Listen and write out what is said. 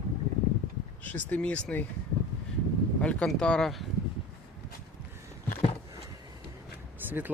Шестимісний Алькантара. Світла.